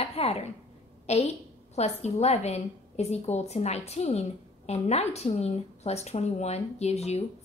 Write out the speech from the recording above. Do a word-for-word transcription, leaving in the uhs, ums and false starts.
Pattern. eight plus eleven is equal to nineteen, and nineteen plus twenty-one gives you